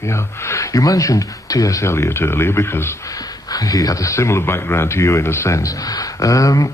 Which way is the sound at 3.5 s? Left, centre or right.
Left.